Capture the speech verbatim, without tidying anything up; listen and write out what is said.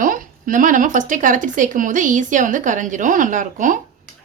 இந்த மாதிரி நம்ம ஃபஸ்ட்டே கரைச்சிட்டு சேர்க்கும் போது ஈஸியாக வந்து கரைஞ்சிரும், நல்லாயிருக்கும்.